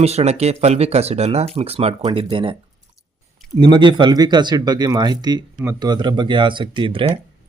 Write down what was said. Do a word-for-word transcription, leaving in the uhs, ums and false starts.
ಮಿಶ್ರಣಕ್ಕೆ ಫಲ್ವಿಕ್ ಆಸಿಡನ್ನು mix ಮಾಡಿಕೊಂಡಿದ್ದೇನೆ. ನಿಮಗೆ ಫಲ್ವಿಕ್ acid ಬಗ್ಗೆ ಮಾಹಿತಿ ಮತ್ತು ಅದರ ಬಗ್ಗೆ ಆಸಕ್ತಿ ಇದ್ದರೆ.